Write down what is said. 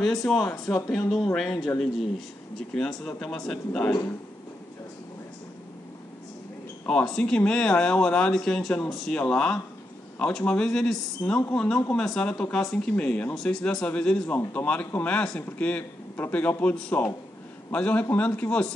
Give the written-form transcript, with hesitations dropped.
Ver se eu atendo um range ali de crianças até uma certa idade, né? Ó, 5h30 é o horário que a gente anuncia lá. A última vez eles não começaram a tocar às 5h30. Não sei se dessa vez eles vão. Tomara que comecem, porque para pegar o pôr do sol. Mas eu recomendo que você